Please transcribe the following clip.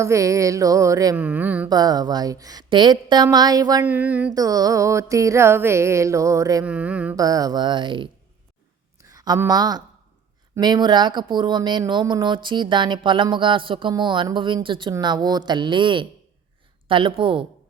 వేలోరెంబవాయ్ తేత్తమాయ్ వందో తిరవేలోరెంబవాయ్. అమ్మా, మేము రాకపూర్వమే నోము నోచి దాని ఫలముగా సుఖము అనుభవించుచున్న ఓ తల్లి, తలుపు.